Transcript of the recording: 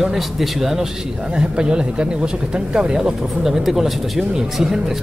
De ciudadanos y ciudadanas españoles de carne y hueso que están cabreados profundamente con la situación y exigen respeto.